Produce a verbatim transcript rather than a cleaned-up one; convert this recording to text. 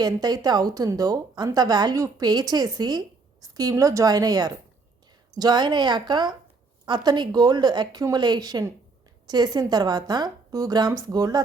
ఎంతైతే అవుతుందో అంత వాల్యూ పే చేసి స్కీమ్లో జాయిన్ అయ్యారు. జాయిన్ అయ్యాక అతని గోల్డ్ అక్యుములేషన్ చేసిన తర్వాత two grams gold.